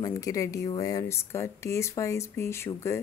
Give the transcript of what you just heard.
बन के रेडी हुआ है और इसका टेस्ट वाइज भी शुगर।